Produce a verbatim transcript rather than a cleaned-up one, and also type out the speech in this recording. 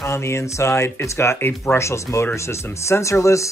On the inside, it's got a brushless motor system, sensorless.